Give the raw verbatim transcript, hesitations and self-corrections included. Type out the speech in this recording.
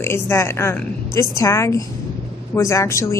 Is that um, this tag was actually